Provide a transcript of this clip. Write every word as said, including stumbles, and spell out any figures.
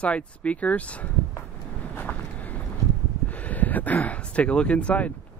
Side speakers. Let's take a look inside.